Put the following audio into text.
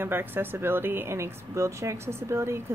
Of accessibility and wheelchair accessibility, because